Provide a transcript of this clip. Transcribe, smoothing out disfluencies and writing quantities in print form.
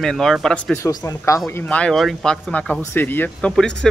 Menor para as pessoas que estão no carro e maior impacto na carroceria. Então por isso que você